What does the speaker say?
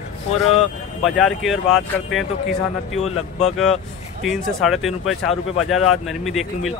और बाजार की अगर बात करते हैं तो किसान साथियों लगभग 3 से 3.5 रुपये 4 रुपये बाजार आज नरमी देखने को मिल।